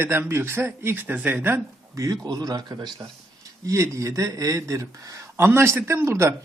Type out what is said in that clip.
Z'den büyükse X de Z'den büyük olur arkadaşlar. 7'ye de E derim. Anlaştık değil mi burada?